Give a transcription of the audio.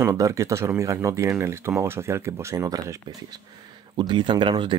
Notar que estas hormigas no tienen el estómago social que poseen otras especies. Utilizan granos de